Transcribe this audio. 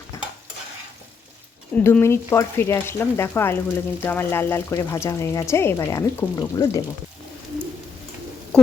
2 minute পর ফিরে আসলাম। দেখো আলুগুলো কিন্তু আমার লাল লাল করে ভাজা হয়ে গেছে। এবারে আমি কুমড়োগুলো দেবো।